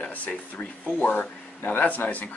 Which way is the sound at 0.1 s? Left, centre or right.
Left.